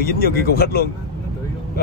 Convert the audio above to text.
Dính vô kia cục hết luôn.